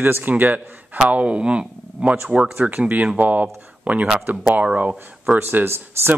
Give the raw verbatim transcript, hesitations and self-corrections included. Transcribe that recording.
This can get, how much work there can be involved when you have to borrow versus simple.